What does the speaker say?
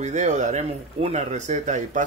Video daremos una receta y paso.